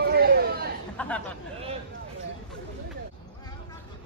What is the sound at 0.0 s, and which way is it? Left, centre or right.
Chatter, right.